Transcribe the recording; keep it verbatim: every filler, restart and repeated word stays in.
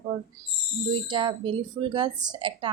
দুইটা বেলি ফুল গাছ, একটা।